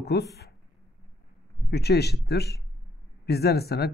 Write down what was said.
9 3'e eşittir. Bizden istenen